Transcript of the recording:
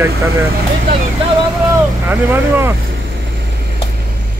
Ahí está. ¡Ánimo, ánimo!